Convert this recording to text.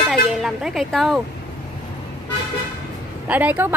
Cây về làm tới cây tô. Tại đây có.